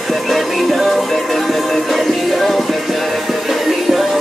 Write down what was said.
Let me know. Let me know. Let me know.